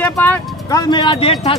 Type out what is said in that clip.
पर कल मेरा डेट था।